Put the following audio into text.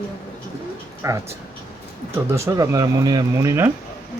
আচ্ছা, তো দর্শক আপনারা মনি না।